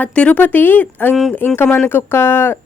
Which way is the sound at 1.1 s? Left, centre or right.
Centre.